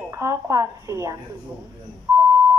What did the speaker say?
ข้อความเสียง เรื่องลูกเรื่อง